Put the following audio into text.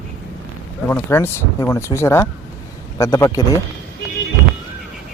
ఇదిగోండి ఫ్రెండ్స్, ఇదిగోండి చూసారా పెద్ద పక్కి ఇది.